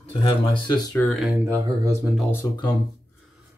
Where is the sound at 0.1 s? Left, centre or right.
Left.